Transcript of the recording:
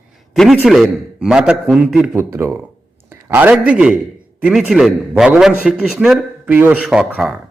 তিনি ছিলেন মাতা কুন্তির পুত্র। আরেকদিকে তিনি ছিলেন ভগবান শ্রীকৃষ্ণের প্রিয় সখা।